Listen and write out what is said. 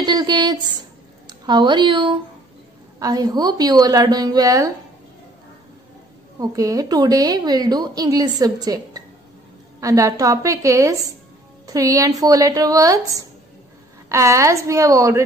Little kids, how are you? I hope you all are doing well. Okay, today we'll do English subject and our topic is 3 and 4 letter words. As we have already